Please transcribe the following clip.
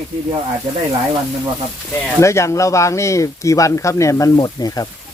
ทีเดียวอาจจะได้หลายวันมันว่าครับ แล้วอย่างเราวางนี่กี่วันครับเนี่ยมันหมดเนี่ยครับ